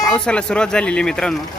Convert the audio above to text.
पावसाला सुरुवात झालेली आहे मित्रांनो.